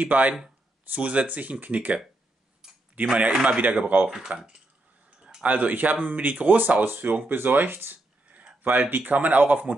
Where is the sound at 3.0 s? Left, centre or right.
Centre.